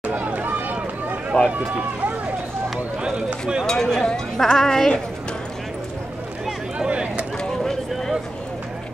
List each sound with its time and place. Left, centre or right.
0.0 s run: right
1.3 s speech: centre
3.0 s speech: centre
3.6 s speech: centre
6.8 s a sound: right
7.3 s a sound: centre